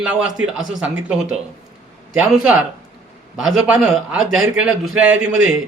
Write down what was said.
नावं असतील असं सांगितलं होतं. त्यानुसार भाजपानं आज जाहीर केलेल्या दुसऱ्या यादीमध्ये.